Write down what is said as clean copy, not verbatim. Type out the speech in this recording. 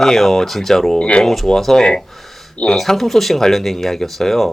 아니에요, 진짜로. 예. 너무 좋아서 네. 예. 그 상품 소싱 관련된 이야기였어요.